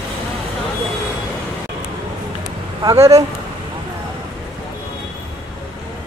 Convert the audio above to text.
आ गए रे।